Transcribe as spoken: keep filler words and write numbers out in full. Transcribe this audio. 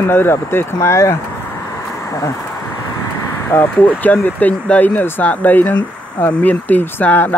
នៅប្រទេសខ្មែរ ពួកចិនវាទិញដីនៅសារដីហ្នឹងមានទីផ្សារ។